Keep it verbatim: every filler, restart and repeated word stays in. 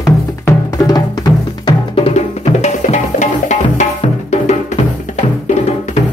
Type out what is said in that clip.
(no speech)